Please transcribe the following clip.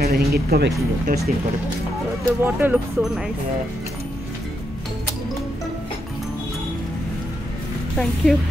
ಹಿಂಗೆ ಇಟ್ಕೋಬೇಕು, ಹಿಂಗೆ ತೋರಿಸ್ತೀನಿ ಕೊಡು. The water looks so nice. Thank you.